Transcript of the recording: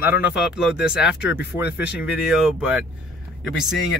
I don't know if I upload this after or before the fishing video, but you'll be seeing it.